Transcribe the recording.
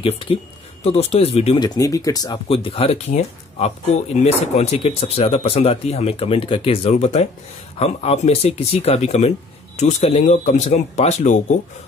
Gift की। तो दोस्तों, इस वीडियो में जितनी भी किट्स आपको दिखा रखी हैं, आपको इनमें से कौन सी किट सबसे ज़्यादा पसंद आती है हमें कमेंट करके ज़रूर बताएं। हम आप में से किसी का भी कमेंट चूज़ कर लेंगे और कम से कम 5 लोगों को।